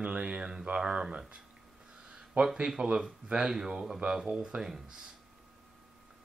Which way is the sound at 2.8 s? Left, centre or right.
Centre.